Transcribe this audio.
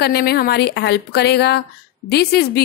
करने में हमारी हेल्प करेगा। This is.